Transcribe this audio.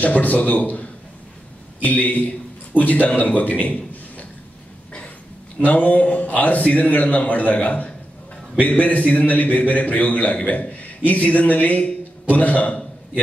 ಪಡಿಸೋದು ಇಲ್ಲಿ ಉಚಿತ ಅಂತ ಅನ್ಕೋತೀನಿ. ನಾವು 6 ಸೀಸನ್ಗಳನ್ನ ಮಾಡಿದಾಗ ಬೇರೆ ಬೇರೆ ಸೀಸನ್ನಲ್ಲಿ ಬೇರೆ ಬೇರೆ ಪ್ರಯೋಗಗಳಾಗಿವೆ. ಈ ಸೀಸನ್ನಲ್ಲಿ ಪುನಃ.